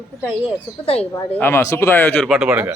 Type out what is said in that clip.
சுப்புத்தாயி பாடு. ஆமாம், சுப்புதாயை வச்சு ஒரு பாட்டு பாடுங்க.